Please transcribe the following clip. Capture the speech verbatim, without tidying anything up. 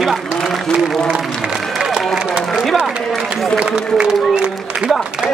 Viva! Viva! Viva!